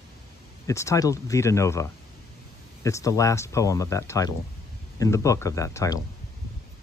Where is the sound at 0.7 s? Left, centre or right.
Centre.